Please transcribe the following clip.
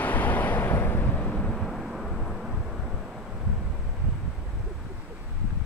(no speech)